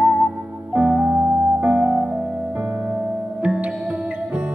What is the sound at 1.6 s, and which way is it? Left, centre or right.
Music, centre.